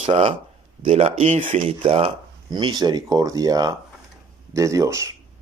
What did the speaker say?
De la infinita misericordia de Dios.